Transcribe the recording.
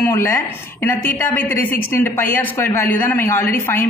இல்லை, ஏன்னா theta by 360 into pi r square value தான் நம்ம இங்கே ஆல்ரெடி ஃபைண்ட்.